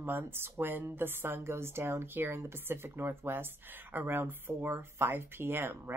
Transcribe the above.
Months when the sun goes down here in the Pacific Northwest around 4, 5 p.m., right?